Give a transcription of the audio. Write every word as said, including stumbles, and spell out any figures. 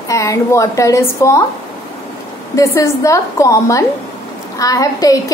and water is formed. This is the common. I have taken.